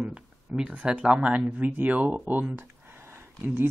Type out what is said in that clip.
Wieder seit langem ein Video und in diesem